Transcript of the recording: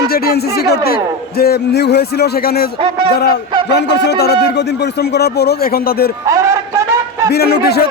যে ডিএনসিসি কর্তৃক যে নিয়োগ হয়েছিল, সেখানে যারা জয়েন করেছিল তারা দীর্ঘদিন পরিশ্রম করার পরও এখন তাদের বিনা নোটিশে।